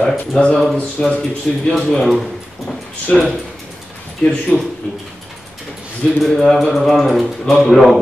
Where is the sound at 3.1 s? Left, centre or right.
Centre.